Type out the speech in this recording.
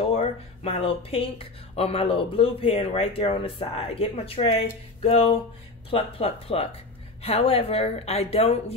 Or my little pink or my little blue pen right there on the side. Get my tray, go, pluck, pluck, pluck. However, I don't